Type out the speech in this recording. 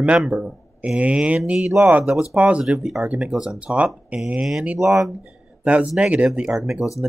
Remember, any log that was positive, the argument goes on top. Any log that was negative, the argument goes in the